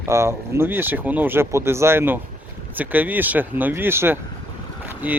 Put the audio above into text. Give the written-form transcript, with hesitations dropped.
А в новіших воно вже по дизайну цікавіше, новіше. І